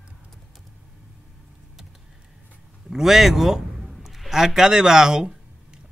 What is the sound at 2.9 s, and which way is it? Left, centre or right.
A man's voice, centre.